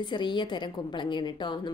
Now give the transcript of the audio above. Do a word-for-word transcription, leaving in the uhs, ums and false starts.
ചെറിയ തരം കുമ്പളങ്ങയാണ് കേട്ടോ.